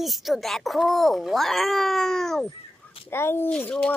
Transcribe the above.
তো দেখো, wow guys.